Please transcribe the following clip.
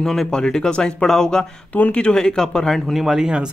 जिन्होंने political science पढ़ा होगा तो उनकी जो है एक अपर हैंड होने वाली है।